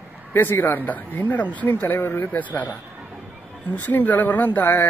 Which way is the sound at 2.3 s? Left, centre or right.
Left.